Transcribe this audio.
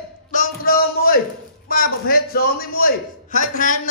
ដងត្រមួយបាទប្រភេទស្រោមនេះមួយហើយថែម។